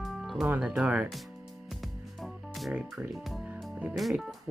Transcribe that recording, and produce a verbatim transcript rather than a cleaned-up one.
Glow in the dark. Very pretty. Okay, very cool.